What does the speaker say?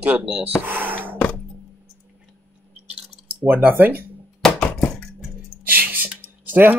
Goodness. 1-0. Jeez. Stay on.